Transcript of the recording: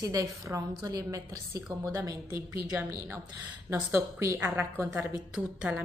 Dai fronzoli e mettersi comodamente in pigiamino. Non sto qui a raccontarvi tutta la